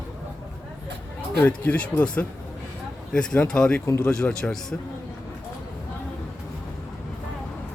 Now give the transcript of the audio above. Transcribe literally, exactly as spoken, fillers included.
Evet, giriş burası. Eskiden tarihi Kunduracılar Çarşısı.